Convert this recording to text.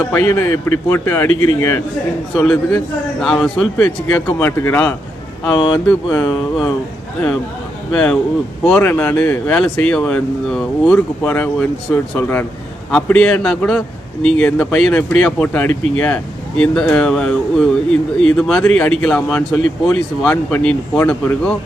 பையனை இப்படி போட்டு அடிக்கிறீங்க சொல்லுறதுக்கு அவன் சொல் பேச்சு கேட்க மாட்டேங்கிறான். அவன் வந்து போகிறேன், நான் வேலை செய்ய ஊருக்கு போகிறேன் சொல்கிறான். அப்படியேன்னா கூட நீங்கள் இந்த பையனை எப்படியா போட்டு அடிப்பீங்க, இந்த இது மாதிரி அடிக்கலாமான்னு சொல்லி போலீஸ் வார்ன் பண்ணின்னு போன பிறகும்.